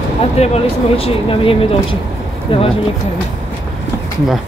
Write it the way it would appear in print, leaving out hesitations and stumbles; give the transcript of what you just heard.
A trebali smo ići na vrijeme doći na vađenje krvi. Da.